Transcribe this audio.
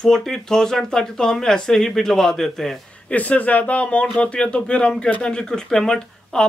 40,000 तक तो हम ऐसे ही भिजवा देते हैं। इससे ज़्यादा अमाउंट होती है तो फिर हम कहते हैं कि कुछ पेमेंट आप।